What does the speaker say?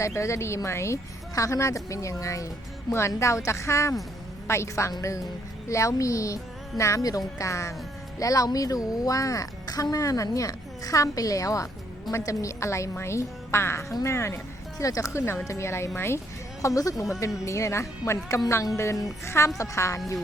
ไปแล้วจะดีไหม ทางข้างหน้าจะเป็นยังไง เหมือนเราจะข้ามไปอีกฝั่งหนึ่งแล้วมีน้ำอยู่ตรงกลาง และเราไม่รู้ว่าข้างหน้านั้นเนี่ยข้ามไปแล้วอ่ะมันจะมีอะไรไหมป่าข้างหน้าเนี่ยที่เราจะขึ้นอ่ะมันจะมีอะไรไหมความรู้สึกหนูมันเป็นแบบนี้เลยนะเหมือนกำลังเดินข้ามสะพานอยู่